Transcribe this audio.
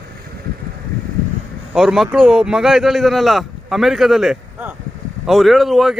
ಅವ್ರ ಮಕ್ಕಳು, ಮಗ ಇದ್ರಲ್ಲಿ ಇದಾನಲ್ಲ ಅಮೇರಿಕಾದಲ್ಲಿ, ಅವ್ರು ಹೇಳಿದ್ರು ಹೋಗಕ್ಕೆ.